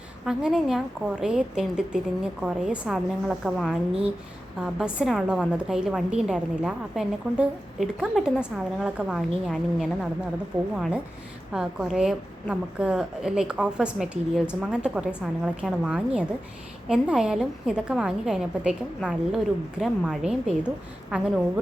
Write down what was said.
അങ്ങനെ ഞാൻ കുറേ തെണ്ടി തിരിഞ്ഞ് കുറേ സാധനങ്ങളൊക്കെ വാങ്ങി. ബസ്സിനാണല്ലോ വന്നത്, കയ്യിൽ വണ്ടി ഉണ്ടായിരുന്നില്ല. അപ്പോൾ എന്നെക്കൊണ്ട് എടുക്കാൻ പറ്റുന്ന സാധനങ്ങളൊക്കെ വാങ്ങി ഞാനിങ്ങനെ നടന്ന് നടന്ന് പോവുകയാണ്. കുറേ നമുക്ക് ലൈക്ക് ഓഫീസ് മെറ്റീരിയൽസും അങ്ങനത്തെ കുറേ സാധനങ്ങളൊക്കെയാണ് വാങ്ങിയത്. എന്തായാലും ഇതൊക്കെ വാങ്ങി കഴിഞ്ഞപ്പോഴത്തേക്കും നല്ലൊരു ഉഗ്രൻ മഴയും പെയ്തു. അങ്ങനെ.